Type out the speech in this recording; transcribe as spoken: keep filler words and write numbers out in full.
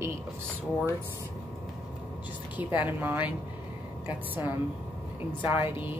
Eight of Swords. Just to keep that in mind. Got some anxiety.